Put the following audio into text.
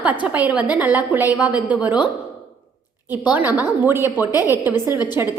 பச்சை பயிறு வந்து நல்லா குழைவாக வெந்து வரும். இப்போ நம்ம மூடியை போட்டு 8 விசில் வச்சு எடுத்து.